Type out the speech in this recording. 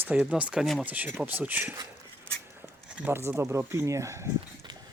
Ta jednostka, nie ma co się popsuć. Bardzo dobre opinie.